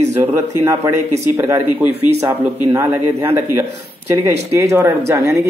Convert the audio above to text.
जरूरत ही ना पड़े, किसी प्रकार की कोई फीस आप लोग की ना लगे, ध्यान रखिएगा। चलिएगा स्टेज और एग्जाम, यानी कि।